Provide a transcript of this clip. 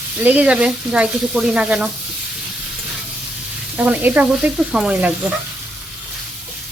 লেগে যাবে যাই কিছু করি না কেন। এখন এটা হতে একটু সময় লাগবে।